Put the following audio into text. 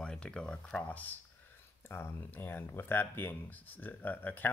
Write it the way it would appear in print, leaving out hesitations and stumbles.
To go across. And with that being accounted